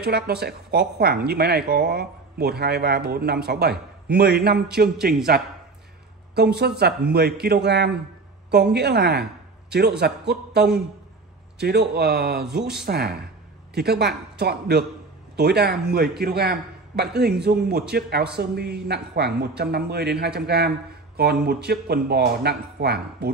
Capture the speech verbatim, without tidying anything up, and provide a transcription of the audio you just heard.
Electrolux nó sẽ có khoảng như máy này có một, hai, ba, bốn, năm, sáu, bảy, mười lăm chương trình giặt, công suất giặt mười ki lô gam, có nghĩa là chế độ giặt cốt tông, chế độ uh, rũ xả thì các bạn chọn được tối đa mười ki lô gam. Bạn cứ hình dung một chiếc áo sơ mi nặng khoảng một trăm năm mươi đến hai trăm gam, còn một chiếc quần bò nặng khoảng bốn.